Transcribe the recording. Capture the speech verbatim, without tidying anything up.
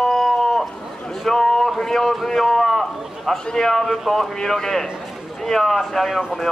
牛を踏みおずよは足には仏法を踏み広げ、口には仕上げの米。